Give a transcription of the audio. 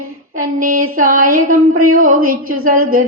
തന്നെ സായകം പ്രയോഗിച്ചു സൽഗതി.